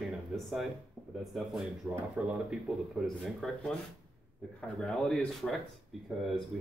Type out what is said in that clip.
Chain on this side, but that's definitely a draw for a lot of people to put as an incorrect one. The chirality is correct because we